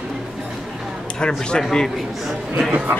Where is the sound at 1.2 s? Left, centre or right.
Centre.